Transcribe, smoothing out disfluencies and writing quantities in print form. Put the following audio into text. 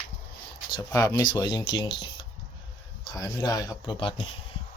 สภาพไม่สวยจริงๆ ขายไม่ได้ครับรถบัสนี่